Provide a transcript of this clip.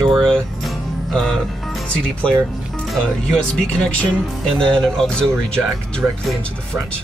Injora CD player, USB connection, and then an auxiliary jack directly into the front.